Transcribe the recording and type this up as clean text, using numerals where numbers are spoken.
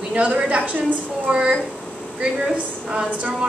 We know the reductions for green roofs on stormwater.